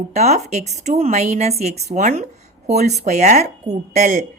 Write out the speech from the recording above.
Of x2 minus x1 whole square கூட்டல்.